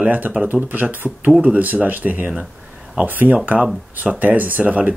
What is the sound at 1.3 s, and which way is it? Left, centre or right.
Speech, centre.